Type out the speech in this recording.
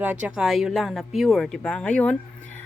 Raja Kayo lang na pure, di ba? Ngayon,